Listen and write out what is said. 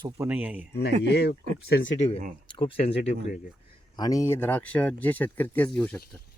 सोपं नाही आहे. नाही, हे खूप सेन्सिटिव्ह आहे. खूप सेन्सिटिव्ह आहे आणि हे द्राक्ष जे शेतकरी तेच घेऊ शकतात.